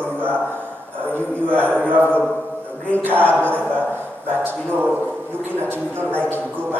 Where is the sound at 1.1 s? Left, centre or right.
Right.